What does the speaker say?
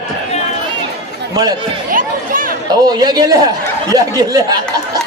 मळ्यात. हो, या गेल्या, या गेल्या.